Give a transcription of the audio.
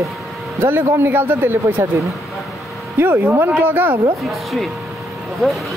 जसले कम निकाल्छ त्यसले पैसा दिने। यो ह्युमन क्लक कहाँ ब्रो? 63।